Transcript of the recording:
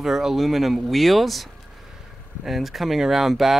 Aluminum wheels. And coming around back.